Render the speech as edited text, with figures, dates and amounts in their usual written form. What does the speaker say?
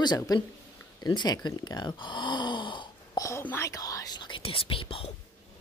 Was open. Didn't say I couldn't go. Oh my gosh, look at this, people.